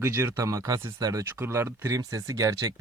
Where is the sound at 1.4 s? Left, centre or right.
Right.